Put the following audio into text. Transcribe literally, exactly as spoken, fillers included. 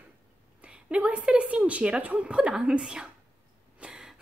Devo essere sincera, c'ho un po' d'ansia.